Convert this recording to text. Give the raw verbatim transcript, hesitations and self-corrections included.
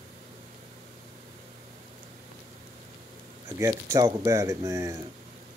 I got to talk about it, man.